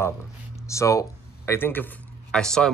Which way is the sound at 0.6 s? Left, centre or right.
Centre.